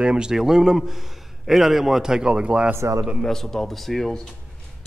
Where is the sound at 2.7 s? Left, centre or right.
Right.